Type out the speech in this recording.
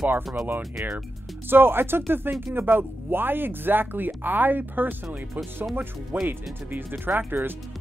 far from alone here. So I took to thinking about why exactly I personally put so much weight into these detractors.